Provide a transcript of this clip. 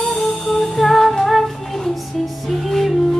Ku tak lagi di sisimu.